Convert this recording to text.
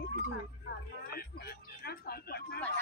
น้ำ 2 ขวด 5 บาท.